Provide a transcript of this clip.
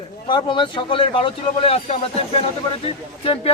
Performance সকলের ভালো ছিল বলে আজকে আমরা চ্যাম্পিয়ন হতে পেরেছি। চ্যাম্পিয়ন।